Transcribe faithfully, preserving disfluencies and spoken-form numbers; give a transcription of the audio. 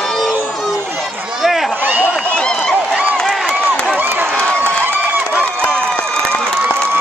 Yeah!